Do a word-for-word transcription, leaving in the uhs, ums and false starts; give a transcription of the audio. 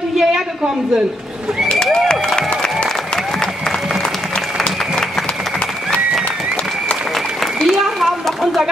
Hierher gekommen sind. Wir haben doch unser